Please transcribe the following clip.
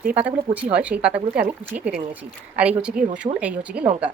যেই পাতাগুলো কচি হয় সেই পাতাগুলোকে আমি কুচিয়ে কেটে নিয়েছি। আর এই হচ্ছে গিয়ে রসুন, এই হচ্ছে গিয়ে লঙ্কা।